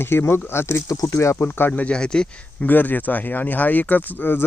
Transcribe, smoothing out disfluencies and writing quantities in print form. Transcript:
हे मग अतिरिक्त फुटवे आपण काढणं जे आहे ते गरजेचं आहे. आणि हा एकच जर